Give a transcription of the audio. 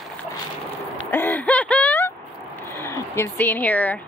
You can see in here,